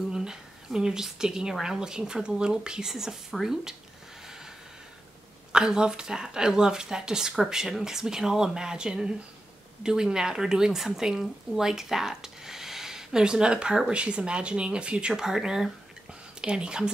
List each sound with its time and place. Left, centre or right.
0.1 s speech: centre
5.5 s speech: centre